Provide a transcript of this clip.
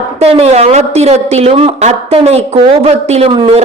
அத்தனை ஆத்திரத்திலும் அத்தனை கோபத்திலும்.